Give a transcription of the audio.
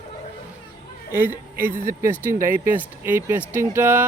এই যে পেস্টিংটা, এই পেস্টিংটা।